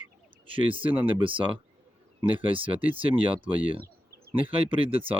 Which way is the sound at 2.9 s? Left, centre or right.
Right.